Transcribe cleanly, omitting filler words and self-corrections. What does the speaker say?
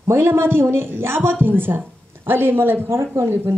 महिलामाथि हुने यावत हिंसा, अहिले मलाई फरक पनि।